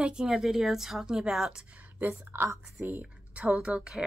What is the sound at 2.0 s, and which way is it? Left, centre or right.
A woman's voice, right.